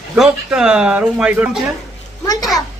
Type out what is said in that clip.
Doctor. Oh my God. છે? મંત્ર.